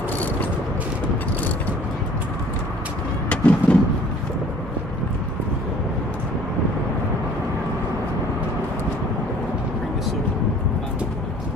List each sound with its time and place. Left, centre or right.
3.3 s vehicle: left